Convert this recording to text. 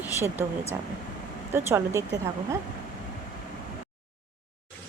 সেদ্ধ হয়ে যাবে। তো চলো দেখতে থাকো। হ্যাঁ।